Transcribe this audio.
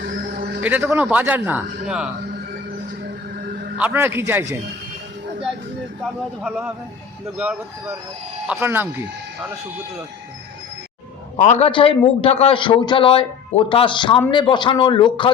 এটা তো কোনো বাজার না। না। আপনারা কি চাইছেন? চালু হয়তো ভালো হবে, লোক ব্যবহার করতে পারবে। আপনার নাম কি? আমার সুব্রত দত্ত। আগাছায় মুখ ঢাকা শৌচালয় ও তার সামনে বসানো লক্ষা।